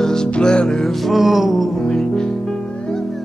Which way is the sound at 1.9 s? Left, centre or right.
Centre.